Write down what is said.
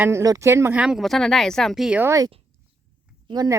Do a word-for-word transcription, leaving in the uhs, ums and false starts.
อันรถเข็นบางห้ามกับท่านได้ซ้ำพี่เอ้ย เงินเนี่ย